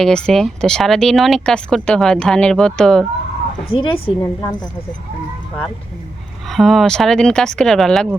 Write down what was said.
গেছে। তো সারাদিন অনেক কাজ করতে হয়, ধানের বোতল। হ্যাঁ, সারাদিন কাজ করে আর ভালো লাগবে।